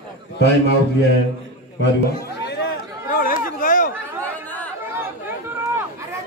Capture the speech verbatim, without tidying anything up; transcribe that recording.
Time out लिया है।